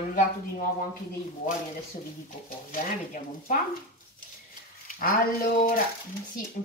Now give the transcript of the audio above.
Hanno dato di nuovo anche dei buoni, adesso vi dico cosa, vediamo un po'. Allora, sì,